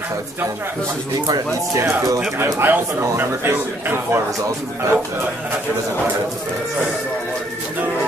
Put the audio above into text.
Effect, and any card that needs to stay on the field, it's no longer on the field before it resolves its effect, it doesn't matter.